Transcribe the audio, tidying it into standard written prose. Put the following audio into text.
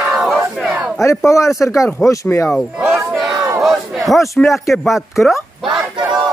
अरे पवार सरकार होश में आओ, होश में आके बात करो.